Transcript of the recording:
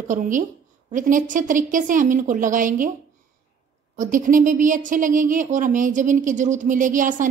करूँगी और इतने अच्छे तरीके से हम इनको लगाएंगे और दिखने में भी अच्छे लगेंगे और हमें जब इनकी ज़रूरत मिलेगी आसानी।